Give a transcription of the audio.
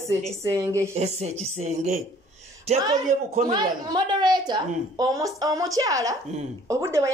Ekisenge. Essa ekisenge, tekomye bukomi wano. Moderator, omukyala obudde bwe.